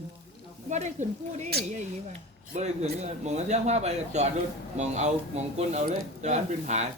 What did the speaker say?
บ่ได้ขึ้นผู้ดิยายอีว่ะ บ่ได้ขึ้นมองเที่ยงพาไปก็จอดรถมองเอามองก้นเอาเลยแต่ว่ามันเป็นผา